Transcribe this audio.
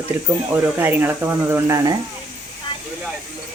ഓരോരുത്തർക്കും ഓരോ കാര്യങ്ങളൊക്കെ വന്നതുകൊണ്ടാണ്.